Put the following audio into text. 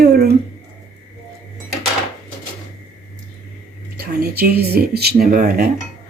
Bir tane cevizi içine böyle.